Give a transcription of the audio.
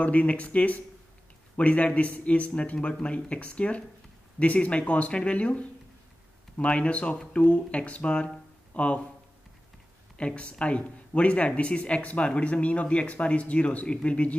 The next case, what is that? This is nothing but my x square. This is my constant value minus of 2 x bar of xi. What is that? This is x bar. What is the mean of the x bar is 0. So it will be